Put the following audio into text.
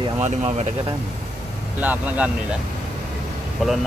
අමාරුවෙන් මම වැඩ කරන්නේ. අරණගන්විල.